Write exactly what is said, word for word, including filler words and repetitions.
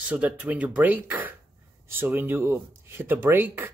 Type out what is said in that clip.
So that when you brake, so when you hit the brake,